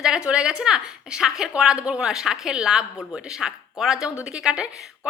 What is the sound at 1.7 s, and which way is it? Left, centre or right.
A woman's voice, right.